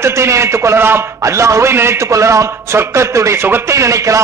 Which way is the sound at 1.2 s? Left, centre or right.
Right.